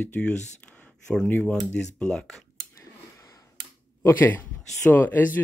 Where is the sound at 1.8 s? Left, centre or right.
Centre.